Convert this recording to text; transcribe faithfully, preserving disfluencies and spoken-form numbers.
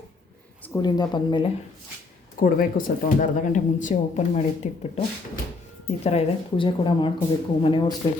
ಸ್ಕೂಲಿಂದ ಬಂದಮೇಲೆ ಕೊಡಬೇಕು. ಸ್ವಲ್ಪ ಒಂದು ಅರ್ಧ ಗಂಟೆ ಮುಂಚೆ ಓಪನ್ ಮಾಡಿ ಎತ್ತಿಟ್ಬಿಟ್ಟು. ಈ ಥರ ಇದೆ. ಪೂಜೆ ಕೂಡ ಮಾಡ್ಕೋಬೇಕು, ಮನೆ ಒರೆಸ್ಬೇಕು.